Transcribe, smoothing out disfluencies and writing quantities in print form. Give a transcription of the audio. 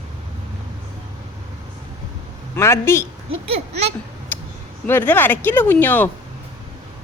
മതി. നിക്ക്. വെറുതെ വരയ്ക്കില്ല കുഞ്ഞോ.